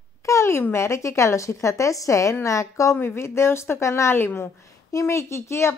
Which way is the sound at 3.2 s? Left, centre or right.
Left.